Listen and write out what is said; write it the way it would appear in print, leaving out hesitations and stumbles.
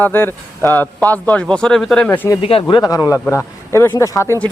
আপনাদের 5-10 বছরের ভিতরে মেশিনের দিকে আর ঘুরে তাকানো লাগবে না। এই মেশিনটা 7 ইঞ্চি।